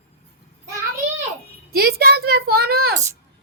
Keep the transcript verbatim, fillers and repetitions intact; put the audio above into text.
తీసుకెళ్తావే phone.